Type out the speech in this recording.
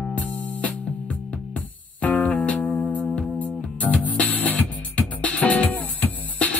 (no speech)